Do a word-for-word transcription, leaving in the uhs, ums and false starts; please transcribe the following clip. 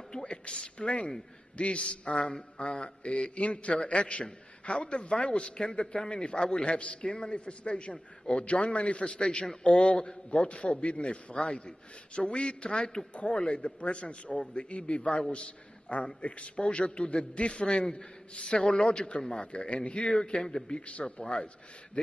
To explain this um, uh, uh, interaction, how the virus can determine if I will have skin manifestation or joint manifestation or, God forbid, nephritis. So we try to correlate the presence of the E B virus um, exposure to the different serological marker. And here came the big surprise. The